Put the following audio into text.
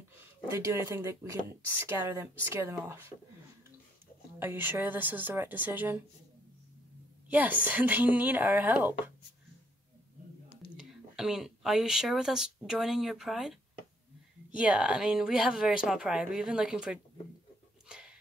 If they do anything, that we can scatter them, scare them off. Are you sure this is the right decision? Yes, they need our help. I mean, are you sure with us joining your pride? Yeah, I mean, we have a very small pride. We've been looking for.